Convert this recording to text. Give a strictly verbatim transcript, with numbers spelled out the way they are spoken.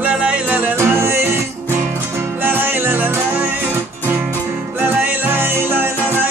La la la la la la la la la la la la la.